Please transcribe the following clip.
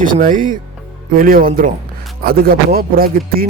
ஆகி வெளியே வந்துடும். அதுக்கப்புறமா புறாக்கு தீனி.